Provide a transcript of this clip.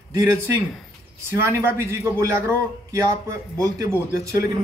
धीरज सिंह, शिवानी भाभी जी को बोला करो कि आप बोलते बहुत अच्छे हो, लेकिन।